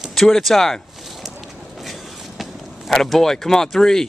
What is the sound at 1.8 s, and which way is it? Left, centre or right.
Walk, centre.